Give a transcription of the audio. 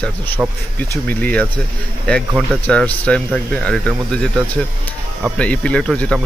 Charger সব কিছু মিলিয়ে আছে। 1 ঘন্টা চার্জ টাইম থাকবে। আর এটার মধ্যে যেটা আছে আপনার এপিলেটর, যেটা আমরা